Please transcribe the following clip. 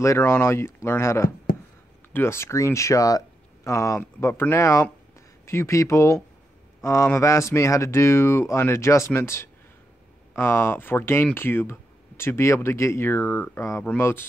Later on, I'll learn how to do a screenshot. But for now, a few people have asked me how to do an adjustment for GameCube to be able to get your remotes.